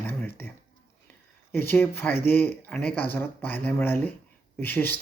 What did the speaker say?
मिळते. याचे फायदे अनेक आजारात पाहायला मिळाले. विशेषतः.